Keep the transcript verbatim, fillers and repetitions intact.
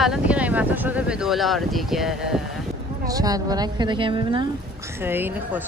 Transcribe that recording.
الان دیگه قیمتا شده به دلار دیگه. شلوارک پیدا کردم، ببینم خیلی خوش.